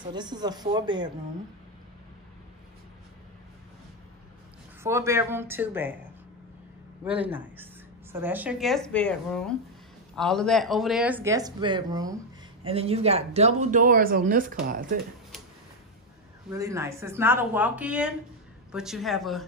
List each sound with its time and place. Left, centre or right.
0.1 s speech: centre
4.8 s speech: centre
7.1 s speech: centre; by 15.0 s right
16.4 s speech: centre